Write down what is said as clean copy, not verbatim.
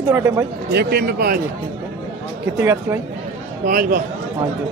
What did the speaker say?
दोनों टाइम भाई? एक टाइम में 5। कितने ब्याज की भाई? 5 बार। 5।